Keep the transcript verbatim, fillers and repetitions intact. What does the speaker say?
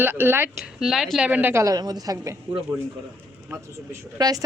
Light light lavender কালারের মধ্যে থাকবে। পুরো বোরিং করা, মাত্র চব্বিশশো টাকা। প্রাইস।